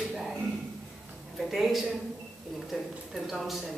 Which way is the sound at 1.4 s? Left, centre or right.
Centre.